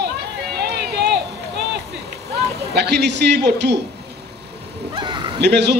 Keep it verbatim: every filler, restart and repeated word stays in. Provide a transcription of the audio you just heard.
Lakini si hivyo tu, nimezungumza.